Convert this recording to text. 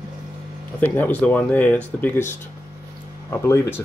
I think that was the one there. It's the biggest, I believe it's a